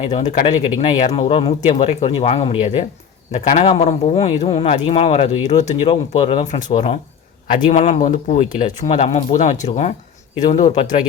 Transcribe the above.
இது வந்து கடையில் கேட்டிங்கன்னா 200 ரூபா 150 ரூபாய்க்கு குறைஞ்சி வாங்க முடியாது. இந்த கனகாம்பரம் பூவும் இதுவும் ஒன்றும் அதிகமாகலாம் வராது. 25 ரூபா 30 ரூபா தான் ஃப்ரெண்ட்ஸ் வரும். அதிகமாகலாம் நம்ம வந்து பூ வைக்கல, சும்மா அது அம்மா பூ தான் வச்சுருக்கோம். இது வந்து ஒரு 10 ரூபாய்க்கு.